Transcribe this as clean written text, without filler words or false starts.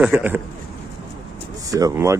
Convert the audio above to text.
Все, в.